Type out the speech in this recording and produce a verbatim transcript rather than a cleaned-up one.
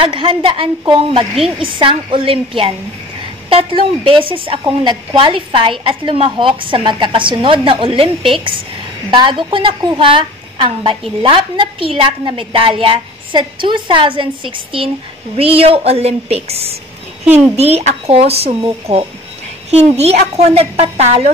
Pinaghandaan kong maging isang Olympian. Tatlong beses akong nag-qualify at lumahok sa magkakasunod na Olympics bago ko nakuha ang mailap na pilak na medalya sa two thousand sixteen Rio Olympics. Hindi ako sumuko. Hindi ako nagpatalo.